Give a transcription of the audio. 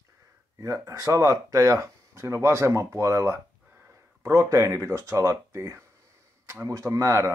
Ja salatteja. Siinä on vasemman puolella proteiinipitoista salattia. En muista määrää.